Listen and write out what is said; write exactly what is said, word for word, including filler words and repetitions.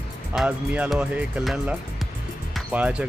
आज मी आलो आहे कल्याणला बाळाच्या.